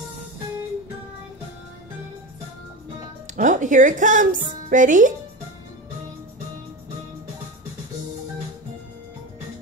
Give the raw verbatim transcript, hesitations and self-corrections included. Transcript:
Oh, here it comes. Ready?